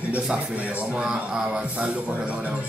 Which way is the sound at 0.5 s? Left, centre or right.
Right.